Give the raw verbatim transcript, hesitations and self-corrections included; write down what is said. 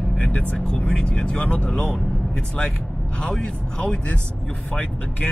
And that's a community, and you are not alone. It's like how you how it is you fight against.